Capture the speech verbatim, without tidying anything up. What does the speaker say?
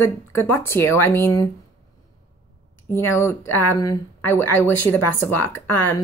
Good, good luck to you. I mean, you know, um, I, I wish you the best of luck. Um,